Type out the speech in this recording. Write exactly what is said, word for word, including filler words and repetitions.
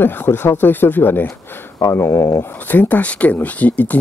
これ撮影してる日がね、あのー、センター試験の日、一